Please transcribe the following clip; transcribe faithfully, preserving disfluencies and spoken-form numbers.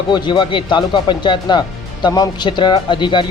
જેવા કે તાલુકા પંચાયતના તમામ ક્ષેત્રના અધિકારીઓ.